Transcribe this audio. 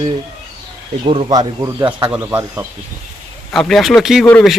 এই গরুর পারি, গরু দেওয়া, ছাগলের পারি, সব কিছু। আপনি আসলে কি গরু বেশি?